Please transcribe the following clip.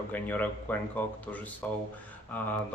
Eugenio Recuenco, którzy są no,